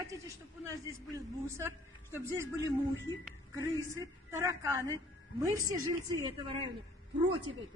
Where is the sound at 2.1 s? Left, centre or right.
Centre.